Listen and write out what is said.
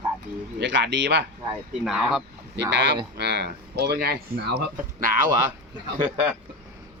อากาศดีพี่ บรรยากาศดีป่ะ ใช่ติด หนาวครับ ติดน้ำโอเป็นไง หนาวครับ หนาวเหรอ